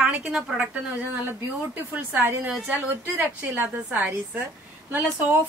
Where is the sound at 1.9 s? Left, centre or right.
Right.